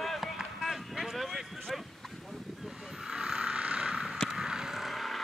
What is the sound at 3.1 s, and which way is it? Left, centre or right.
Vehicle, centre.